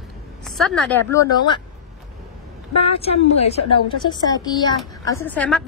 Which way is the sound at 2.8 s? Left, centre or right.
Centre.